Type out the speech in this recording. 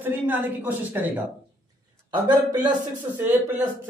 3 में आने की कोशिश करेगा। अगर +6 से +3।